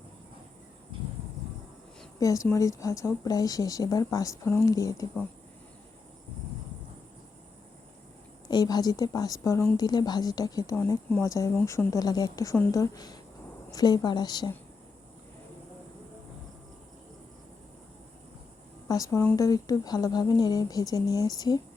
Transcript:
পেঁয়াজ মরিচ ভাজাও প্রায় শেষ। এবার পাঁচফোড়ন দিয়ে দেব। এই ভাজিতে পাঁচফোড়ন দিলে ভাজিটা খেতে অনেক মজা এবং সুন্দর লাগে, একটা সুন্দর ফ্লেভার আসে। পাঁচফোড়নটাও একটু ভালোভাবে নেড়ে ভেজে নিয়েছি।